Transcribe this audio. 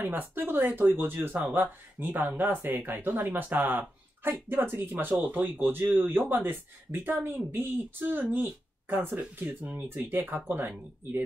ります。ということで、問い53は2番が正解となりました。はい。では次行きましょう。問い54番です。ビタミン B2 に関する記述について、括弧内に入れ